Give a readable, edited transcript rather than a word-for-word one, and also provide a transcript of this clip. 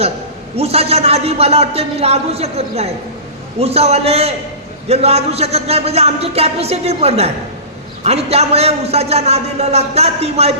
ऊसाच्या नादी मला वाटते मी लागू शकत नाही. ऊसावाले जे लागू शकत नाही म्हणजे आमची कॅपॅसिटी पण नाही आणि त्यामुळे ऊसाच्या नादी न लागता ती माहिती.